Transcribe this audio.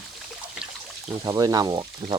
นะครับ เลยน้ำออกนะครับ